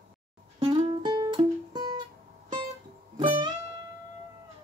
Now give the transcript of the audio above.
(no speech)